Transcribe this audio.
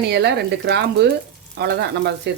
இலை, 2 கிராம்பு, அவ்வளோதான் நம்ம அதை சேர்த்து.